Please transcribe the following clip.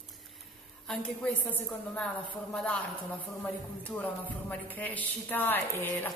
Anche questa secondo me è una forma d'arte, una forma di cultura, una forma di crescita e la